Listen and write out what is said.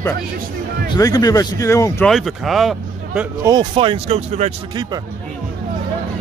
So they can be a registered keeper. They won't drive the car, but all fines go to the registered keeper.